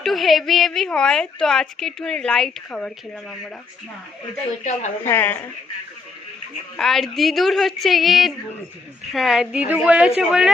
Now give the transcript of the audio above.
একটু heavy heavy হয়, তো আজকে একটু লাইট খাবার খেলাম আমরা। হ্যাঁ, আর দিদুর হচ্ছে গিয়ে, হ্যাঁ দিদু বলেছে বলে।